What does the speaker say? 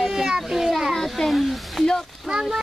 Så havde den blå på.